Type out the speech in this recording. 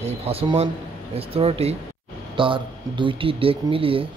এই ভাসমান রেস্তোরাঁটি তার দুইটি ডেক মিলিয়ে।